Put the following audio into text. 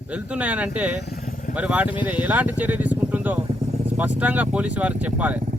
వెళ్తున్నాయనంటే మరి వాటి మీద ఎలాంటి చర్య తీసుకుంటుందో స్పష్టంగా పోలీసు వారు చెప్పాలి.